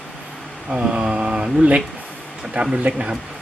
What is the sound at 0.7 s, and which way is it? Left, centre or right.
Speech, right.